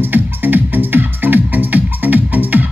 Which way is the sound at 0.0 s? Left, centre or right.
Right.